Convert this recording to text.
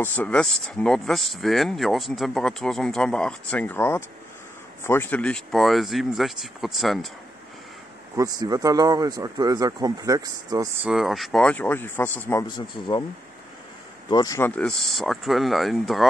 Aus West-Nordwest wehen. Die Außentemperatur ist momentan bei 18 Grad. Feuchte liegt bei 67%. Kurz die Wetterlage ist aktuell sehr komplex. Das erspare ich euch. Ich fasse das mal ein bisschen zusammen. Deutschland ist aktuell in drei